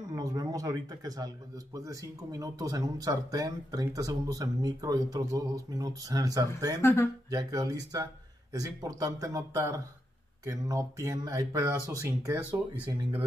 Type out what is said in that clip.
Nos vemos ahorita que salga. Después de 5 minutos en un sartén, 30 segundos en el micro y otros 2 minutos en el sartén, ya quedó lista. Es importante notar que no tiene, hay pedazos sin queso y sin ingredientes.